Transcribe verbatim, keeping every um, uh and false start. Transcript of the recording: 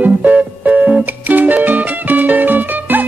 (no speech)